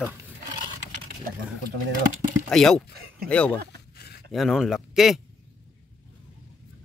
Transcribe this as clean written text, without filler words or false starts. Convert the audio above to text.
Ayaw. Ayaw ba? Yan oh, laki.